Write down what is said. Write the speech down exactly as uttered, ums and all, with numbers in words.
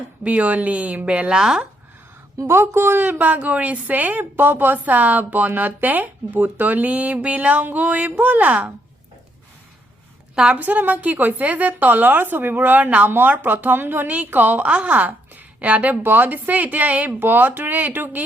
বিয়লি বেলা, বকুল বাগৰিছে ববচা বনতে, বুটলি বিলাওগৈ ব'লা। তাৰপিছত আমাক কি কৈছে যে তলৰ ছবিবোৰৰ নামৰ প্ৰথম ধ্বনি কওঁ আহা। ইয়াতে ব দিছে। এতিয়া এই বটোৰে এইটো কি?